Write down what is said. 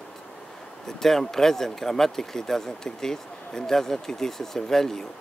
The term present grammatically doesn't exist and doesn't exist as a value.